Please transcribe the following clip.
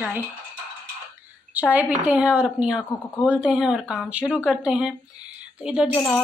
चाय पीते हैं और अपनी आंखों को खोलते हैं और काम शुरू करते हैं। तो इधर जनाब।